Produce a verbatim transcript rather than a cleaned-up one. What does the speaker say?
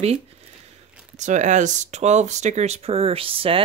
So it has twelve stickers per set.